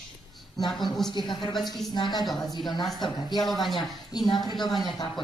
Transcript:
Nakon uspjeha hrvatskih snaga dolazi do nastavka djelovanja i napredovanja tako.